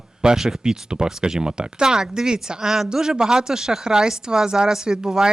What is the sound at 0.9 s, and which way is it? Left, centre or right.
Speech, centre.